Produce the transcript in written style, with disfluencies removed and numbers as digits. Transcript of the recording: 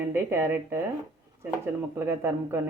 అండి క్యారెట్ చిన్న చిన్న ముక్కలుగా తరుముకొని.